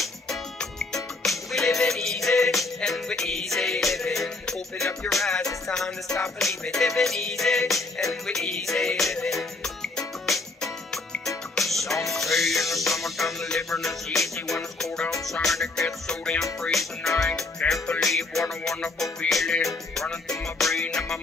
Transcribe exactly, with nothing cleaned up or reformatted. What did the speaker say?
We living easy and we easy living. Open up your eyes, it's time to stop believing. Living easy and we easy living. Some say in the summertime the living is easy. When it's cold outside it gets so damn freezing. I can't believe what a wonderful feeling running through my brain and my